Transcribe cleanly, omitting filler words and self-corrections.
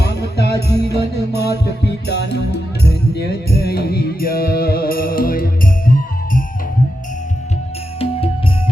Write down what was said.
પામતા જીવન માત પિતાનું ધન્ય થઈ જાય.